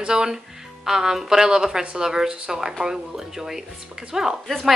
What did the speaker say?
Zone. But I love a Friends to Lovers, so I probably will enjoy this book as well. This is my